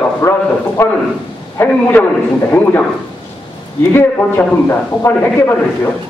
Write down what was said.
플러스 북한은 핵무장을 했습니다. 핵무장. 이게 골치 아픕니다. 북한이 핵개발을 했어요.